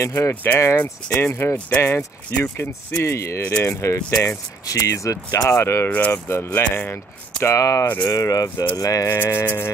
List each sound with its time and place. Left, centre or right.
0.0 s speech: left
0.3 s speech: left
0.7 s speech: left
5.5 s speech: left
5.9 s speech: left
6.1 s speech: left
7.4 s speech: left
9.1 s speech: left